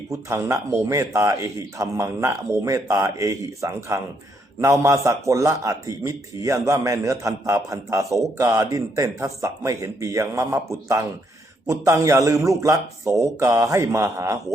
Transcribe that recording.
พุทธังนะโมเมตตาเอหิธัมมังนะโมเมตตาเอหิสังฆัง นาวมาสกลละอัฐิมิถีอันว่าแม่เนื้อทันตาพันตาโสกาดิ้นเต้นทัศะไม่เห็นปียังมะมะปุตตัง ปุตตังอย่าลืมลูกรักโสกาให้มาหาหัว